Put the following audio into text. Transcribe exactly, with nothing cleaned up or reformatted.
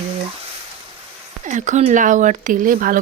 দেবো। এখন লাউ আর তেলে ভালো।